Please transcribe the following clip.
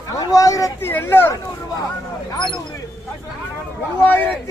3800. 3000.